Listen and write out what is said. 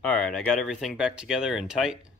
Alright, I got everything back together and tight.